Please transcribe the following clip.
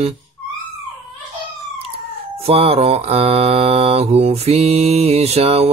Fara'ahu fi.